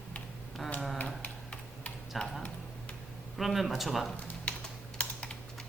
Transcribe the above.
아, 자, 그러면 맞춰봐.